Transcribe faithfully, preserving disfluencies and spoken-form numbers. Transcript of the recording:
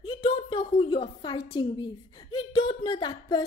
You don't know who you are fighting with. You don't know that person.